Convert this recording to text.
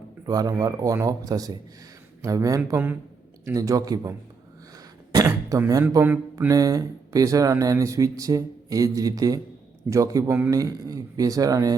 વારંવાર on of થશે. હવે મેન પંપ ને જોકી પંપ, તો મેન પંપને પ્રેશર અને એની સ્વિચ છે. એ જ રીતે જોકી પંપની પ્રેશર અને